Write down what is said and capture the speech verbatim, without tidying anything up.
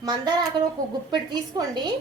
మందార ఆకులు ఒక గుప్పెడు తీసుకోండి.